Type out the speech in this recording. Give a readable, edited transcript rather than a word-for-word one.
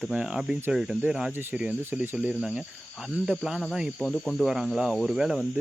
அப்படின்னு சொல்லிட்டு வந்து ராஜேஸ்வரி வந்து சொல்லியிருந்தாங்க. அந்த பிளானை தான் இப்போ வந்து கொண்டு வராங்களா? ஒரு வேளை வந்து.